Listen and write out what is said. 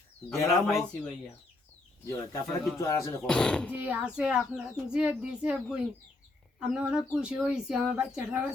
গ্রাম পাইছি ভাইয়া। জি, আপনারা কিছু আর আছে না? জি আছে, আপনার যে দিছে বই, আমরা অনেক খুশি হয়েছি আমার বাচ্চাটা।